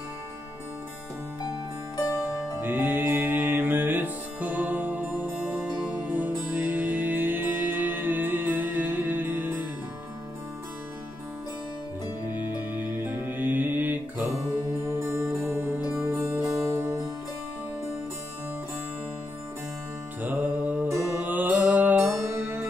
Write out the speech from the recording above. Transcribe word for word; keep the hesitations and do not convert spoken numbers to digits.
Dimiskovit. Tam.